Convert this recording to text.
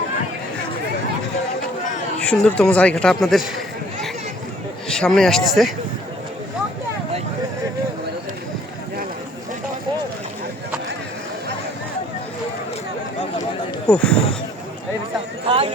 সুন্দরতম জায়গাটা আপনাদের সামনে আসতেছে। উফ।